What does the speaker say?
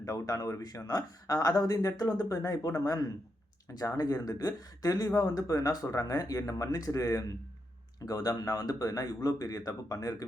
டவுட்டான ஒரு விஷயம் தான். அதாவது இந்த இடத்துல வந்து பார்த்தீங்கன்னா, இப்போ நம்ம ஜானகி இருந்துட்டு தெளிவா வந்து பார்த்தீங்கன்னா சொல்றாங்க, "என்ன மன்னிச்சிரு கௌதம். நான் வந்து பார்த்தீங்கன்னா இவ்ளோ பெரிய தப்பு பண்ணியிருக்கவே